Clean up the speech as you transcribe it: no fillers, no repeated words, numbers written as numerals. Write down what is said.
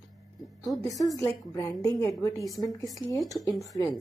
तो this is like branding advertisement किस लिए? To influence.